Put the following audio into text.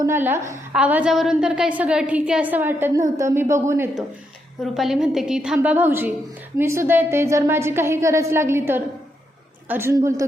आला, आवाजावरून तर काही सगळं ठीक आहे असं वाटत नव्हतं, मी बघून येतो. रुपाली म्हणते की थांबा भाऊजी, मी सुद्धा येते, जर माझी काही गरज लागली तर. अर्जुन बोलतो.